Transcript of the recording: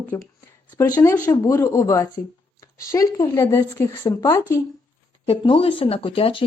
Спричинивши бурю овацій. Шильки глядацьких симпатій хитнулися на котячий.